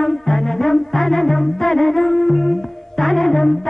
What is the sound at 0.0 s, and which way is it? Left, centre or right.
Music, centre.